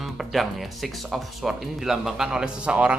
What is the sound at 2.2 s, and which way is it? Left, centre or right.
Speech, centre.